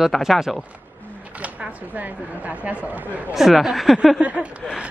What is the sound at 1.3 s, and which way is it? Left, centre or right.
Speech, right.